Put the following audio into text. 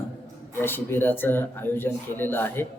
या शिबिराचं आयोजन केलेलं आहे.